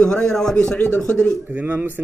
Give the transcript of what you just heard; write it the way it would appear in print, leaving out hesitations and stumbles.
هريرة وأبي سعيد الخدري. Because Imam Muslim.